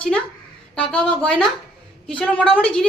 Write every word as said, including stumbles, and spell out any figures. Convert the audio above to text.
না টাকা বা গয়না কিছু না, মোটামুটি জিনিস।